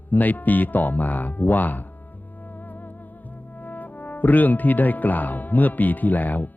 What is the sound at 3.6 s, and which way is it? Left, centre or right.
Speech, left.